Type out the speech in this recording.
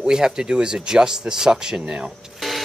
What we have to do is adjust the suction now.